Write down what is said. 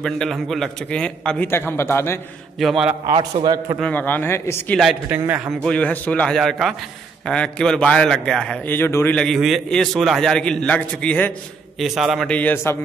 Bundle हमको लग चुके हैं। अभी तक हम बता दें जो हमारा 800 वर्ग फुट में मकान है, इसकी लाइट फिटिंग में हमको जो है 16,000 का केवल वायर लग गया है। ये जो डोरी लगी हुई है ये 16,000 की लग चुकी है। ये सारा मटेरियल सब।